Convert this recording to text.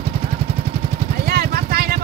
Ay, patay na.